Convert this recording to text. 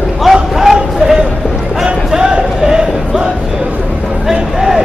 Oh, come to him and turn to him and plunge you. Engage.